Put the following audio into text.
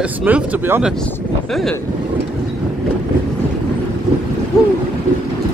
It's smooth, to be honest. Hey. Woo.